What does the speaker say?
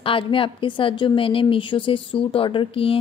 आज मैं आपके साथ जो मैंने मीशो से सूट ऑर्डर किए।